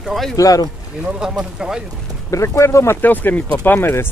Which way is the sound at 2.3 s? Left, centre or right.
Left.